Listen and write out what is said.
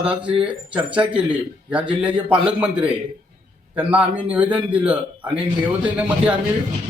दादाची चर्चा केली. या जिल्ह्याचे पालकमंत्री आहेत, त्यांना आम्ही निवेदन दिलं आणि निवेदनामध्ये आम्ही